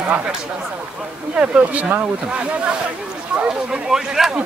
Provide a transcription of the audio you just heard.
Yeah, but What's the matter with them? Yeah, that's what I mean. It's horrible.